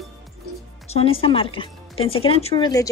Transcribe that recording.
Son esta marca. Pensé que eran True Religion.